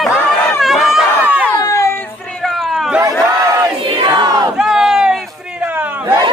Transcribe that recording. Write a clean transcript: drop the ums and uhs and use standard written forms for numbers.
Jai Sriram! Jai Sriram!